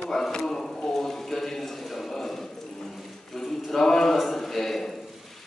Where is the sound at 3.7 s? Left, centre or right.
Centre.